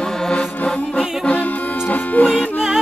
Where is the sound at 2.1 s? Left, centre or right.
Left.